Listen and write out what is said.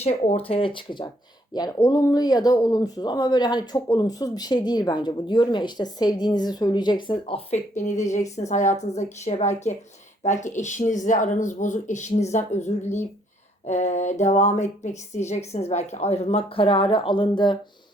Şey ortaya çıkacak. Yani olumlu ya da olumsuz ama böyle hani çok olumsuz bir şey değil bence bu. Diyorum ya işte sevdiğinizi söyleyeceksiniz, affet beni diyeceksiniz hayatınızdaki kişiye, belki eşinizle aranız bozuk, eşinizden özür dileyip devam etmek isteyeceksiniz. Belki ayrılmak kararı alındı.